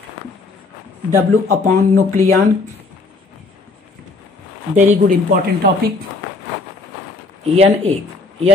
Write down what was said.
W upon nucleon, very good important topic. Na.